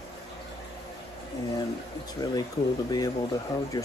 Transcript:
And it's really cool to be able to hold your